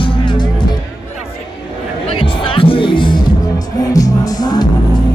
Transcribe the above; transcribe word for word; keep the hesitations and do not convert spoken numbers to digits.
Please.